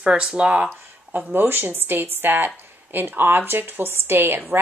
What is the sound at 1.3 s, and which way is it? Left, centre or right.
Speech, right.